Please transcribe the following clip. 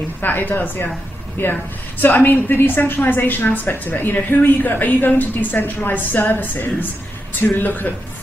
That it does, yeah. Yeah. So, I mean, the decentralisation aspect of it, you know, who are you going to decentralise services to look at